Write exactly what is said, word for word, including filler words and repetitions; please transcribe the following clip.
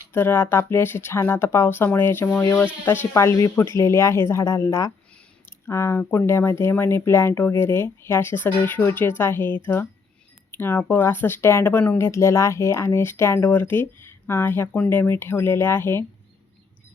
तर आता आपली अशी छान आता पावसामुळे याच्यामुळे व्यवस्थित अशी पालवी फुटलेली आहे झाडांना. कुंड्यामध्ये मनी प्लांट वगैरे हे असे सगळे शोचेच आहे इथं. प असं स्टँड बनवून घेतलेलं आहे आणि स्टँडवरती ह्या कुंड्या मी ठेवलेल्या आहे.